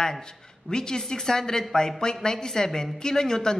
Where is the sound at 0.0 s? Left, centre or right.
Centre.